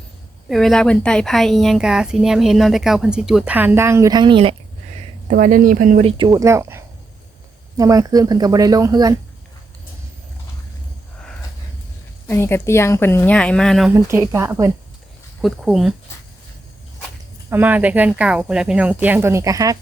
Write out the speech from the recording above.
แต่เวลาเพิ่นไต่ไผ่อีหยังก็สิแนมเห็นเนาะแต่เก่าเพิ่นสิจูดถ่านดังอยู่ทางนี้แหละ แต่ว่าเดี๋ยวนี้เพิ่นบ่ได้จูดแล้ว ยามกลางคืนเพิ่นก็บ่ได้ลงเฮือน อันนี้ก็เตียงเพิ่นย้ายมาเนาะมันเกะกะเพิ่น ขุดขุม เอามาแต่เฮือนเก่าพุ่นแหละพี่น้องเตียงตัวนี้ก็หัก